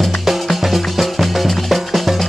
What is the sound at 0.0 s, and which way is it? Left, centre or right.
Music, centre.